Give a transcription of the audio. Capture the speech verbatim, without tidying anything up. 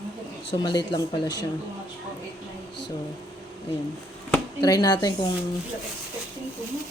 So, maliit lang pala siya. So, ayan. Try natin kung Expecting too much.